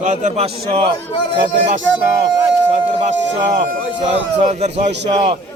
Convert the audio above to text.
6500, 6500, 6500, 6600।